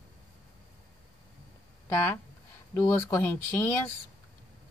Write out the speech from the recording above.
Tá? Duas correntinhas.